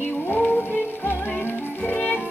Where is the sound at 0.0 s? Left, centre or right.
Left.